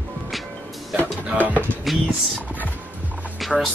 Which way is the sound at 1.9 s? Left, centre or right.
Centre.